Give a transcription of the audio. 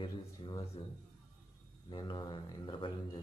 పేరు శ్రీనివాస్. నేను ఇంద్రపల్లి నుంచి.